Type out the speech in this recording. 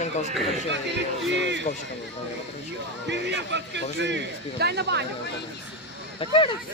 С Ковчиком. Помнишь, Дай на Ваню. Так.